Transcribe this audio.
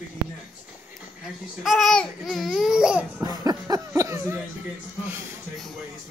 Next? Hacky said it was to take attention off death row. Was it aimed against Puffy to take away his